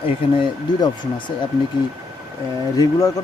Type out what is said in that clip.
এখানে দুইটা অপশন আছে, আপনি কি রেগুলার।